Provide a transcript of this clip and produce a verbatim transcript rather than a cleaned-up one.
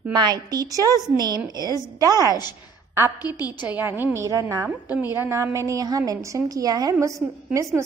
My teacher's name is dash. आपकी teacher यानी मेरा नाम, तो मेरा नाम मैंने यहाँ मेंशन किया है मिस मिस।